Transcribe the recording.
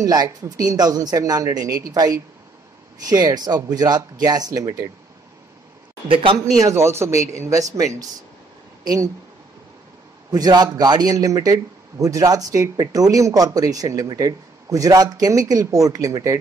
1,15,785 shares of Gujarat Gas Limited. The company has also made investments in Gujarat Guardian Limited, Gujarat State Petroleum Corporation Limited, Gujarat Chemical Port Limited.